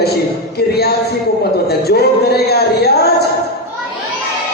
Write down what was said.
अशी की रियाज ही खूप महत्वाचा आहे. जो करेगा रियाज.